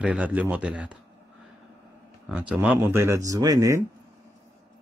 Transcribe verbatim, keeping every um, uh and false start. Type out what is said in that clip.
هاد le modèle هذا. هانتوما موديلات زوينين.